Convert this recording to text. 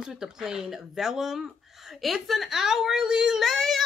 With the plain vellum. It's an hourly layout.